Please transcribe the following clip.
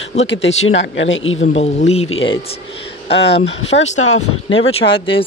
Look at this. You're not gonna even believe it. First off, never tried this.